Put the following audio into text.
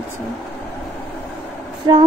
From.